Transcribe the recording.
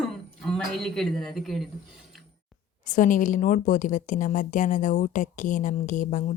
ಅಮ್ಮ ಹೇಳಿ ಕೇಳಿದ್ದಾರೆ, ಅದಕ್ಕೆ ಹೇಳಿದ್ದು. ಸೊ ನೀವಿಲ್ಲಿ ನೋಡ್ಬೋದು, ಇವತ್ತಿನ ಮಧ್ಯಾಹ್ನದ ಊಟಕ್ಕೆ ನಮಗೆ ಬಂಗುಡೆ.